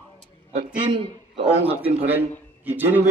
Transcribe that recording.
Ka ktien ka ong ha ka ktien phareng ki genuine.